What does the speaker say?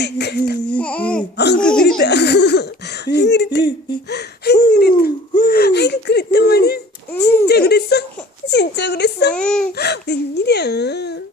그랬다. 아이고 그랬다. 아이고 그랬다. 아이고 그랬다. 아이고 그랬단 말이야. 진짜 그랬어? 진짜 그랬어? 웬일이야.